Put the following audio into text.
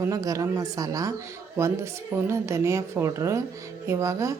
Garam masala, 1 spoon ಧನಿಯಾ powder. ಇವಾಗ.